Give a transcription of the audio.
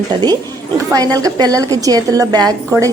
ఉంటుంది. ఇంకా ఫైనల్గా పిల్లలకి చేతుల్లో బ్యాగ్ కూడా.